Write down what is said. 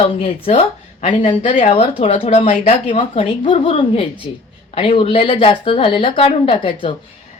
लावून घ्यायचं आणि नंतर यावर थोडा थोडा मैदा किंवा कणिक भुरभुरून घ्यायची आणि उरलेलं जास्त झालेलं काढून टाकायचं.